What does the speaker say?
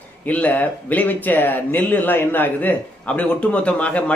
இல்லை விளைவிச்ச நெல் எல்லாம் என்ன ஆகுது, அப்படி ஒட்டுமொத்தமாக.